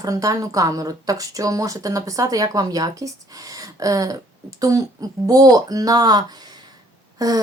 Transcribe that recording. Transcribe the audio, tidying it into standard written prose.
Фронтальну камеру. Так що можете написати, як вам якість. Бо на